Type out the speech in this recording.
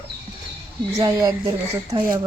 যাই 1-1.5 বছর থাই আবার।